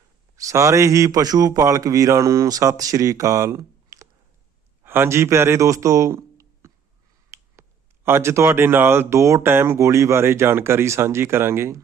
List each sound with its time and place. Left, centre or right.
0.3 s a man's voice: right
4.8 s speech: right
7.3 s finger snapping: right
8.0 s speech: right